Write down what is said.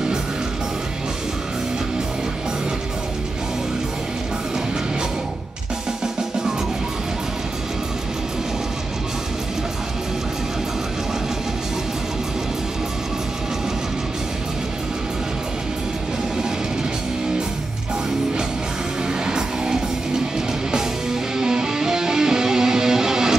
(no speech)